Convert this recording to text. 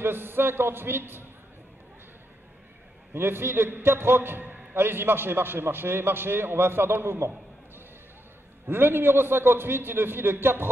Le 58, une fille de Caproc. Allez-y, marchez, marchez, marchez, marchez, on va faire dans le mouvement. Le numéro 58, une fille de Caproc.